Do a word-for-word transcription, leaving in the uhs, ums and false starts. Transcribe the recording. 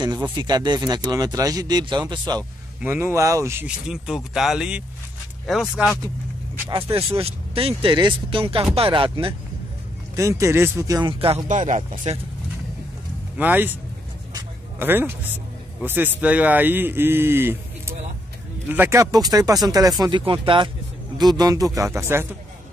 Não vou ficar devendo a quilometragem dele, tá bom, pessoal? Manual, o extintor que tá ali. É uns carros que as pessoas têm interesse porque é um carro barato, né? Tem interesse porque é um carro barato, tá certo? Mas, tá vendo? Vocês pegam aí e daqui a pouco está aí passando o telefone de contato do dono do carro, tá certo?